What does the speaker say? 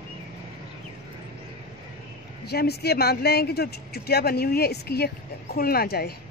ये हम इसलिए बांध लें कि जो चुटिया बनी हुई है इसकी ये खुल ना जाए।